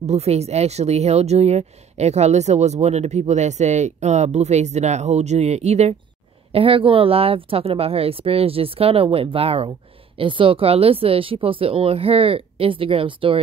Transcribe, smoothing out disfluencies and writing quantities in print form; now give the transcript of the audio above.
Blueface actually held Junior. And Karlissa was one of the people that said Blueface did not hold Junior either. And her going live talking about her experience just kind of went viral. And so Karlissa, she posted on her Instagram story.